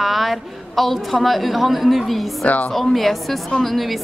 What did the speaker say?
Er alt han underviser oss om Jesus. Han underviser.